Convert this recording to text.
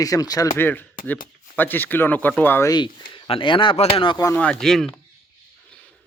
Magnesium sulphate જે 25 કિલોનો કટો આવે એ, અને એના પછી નાખવાનું આ જીન.